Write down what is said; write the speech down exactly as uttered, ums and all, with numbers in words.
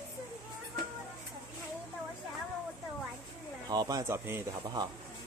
是你要帮我找便宜的，我想要我的玩具吗？好，我帮你找便宜的，好不好？